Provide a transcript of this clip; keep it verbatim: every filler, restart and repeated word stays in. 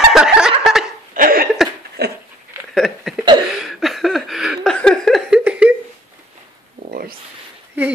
Worst.